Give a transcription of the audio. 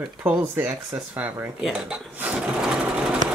It pulls the excess fabric. Yeah.